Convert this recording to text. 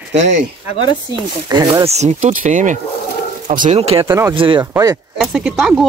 Tem. Agora 5. Agora sim, tudo fêmea. Ó, você não quieta não, pra você ver, ó. Olha. Essa aqui tá gorda.